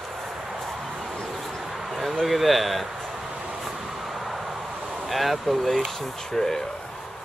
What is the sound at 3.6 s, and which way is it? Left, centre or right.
Vehicle, centre.